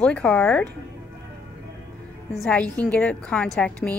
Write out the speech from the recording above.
Card. This is how you can contact me.